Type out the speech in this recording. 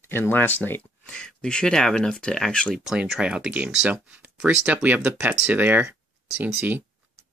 And last night. We should have enough to actually play and try out the game. So first up, we have the pets there. So you can see.